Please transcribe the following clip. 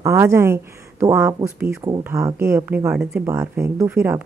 आ जाएं तो आप उस पीस को उठा के अपने गार्डन से बाहर फेंक दो, फिर आप।